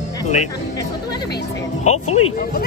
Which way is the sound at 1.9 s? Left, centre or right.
Left.